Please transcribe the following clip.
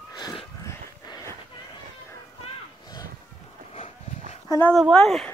Another what?